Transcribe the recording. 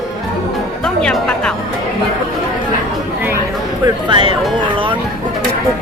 ต้มยำปลาเก๋า นี่เปิดไฟโอ้ร้อน